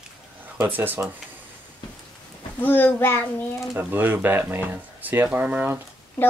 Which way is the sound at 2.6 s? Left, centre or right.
Left.